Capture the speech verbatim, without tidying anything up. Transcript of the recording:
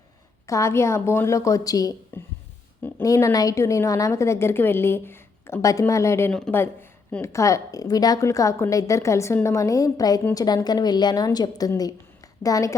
కావ్య బోన్లోకి వచ్చి, నేను నైట్ నేను అనామిక దగ్గరికి వెళ్ళి బతిమాలాడాను, బ విడాకులు కాకుండా ఇద్దరు కలిసి ఉందామని ప్రయత్నించడానికని వెళ్ళాను అని చెప్తుంది. దానికి.